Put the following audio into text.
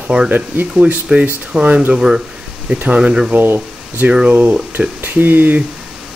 Heart at equally spaced times over a time interval 0 to t.